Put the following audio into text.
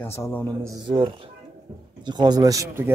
Salonimiz zo'r jihozlashibdi.